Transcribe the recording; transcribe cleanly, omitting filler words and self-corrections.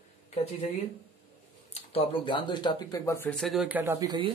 क्या चीज है ये? तो आप लोग ध्यान दो इस टॉपिक पे एक बार फिर से जो है, क्या टॉपिक है ये?